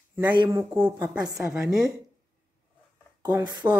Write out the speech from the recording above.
Na ye moko papa Savane Confort.